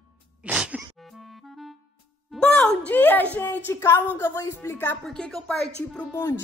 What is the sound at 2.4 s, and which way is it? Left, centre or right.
Speech, centre.